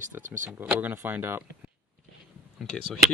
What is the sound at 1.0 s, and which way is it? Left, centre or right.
Speech, right.